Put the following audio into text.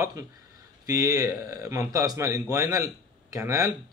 في منطقة اسمها ال inguinal canal.